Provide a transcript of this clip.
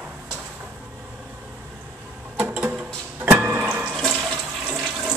(no speech)